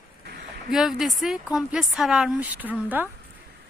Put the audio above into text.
Gövdesi komple sararmış durumda.